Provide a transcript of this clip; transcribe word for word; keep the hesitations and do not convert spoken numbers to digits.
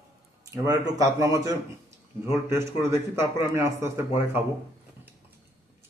এবার একটু কাতলা মাছের ঝোল টেস্ট করে দেখি, তারপরে আমি আস্তে আস্তে পরে খাবো।